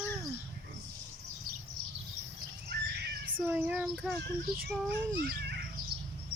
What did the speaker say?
สวยงามค่ะคุณผู้ชม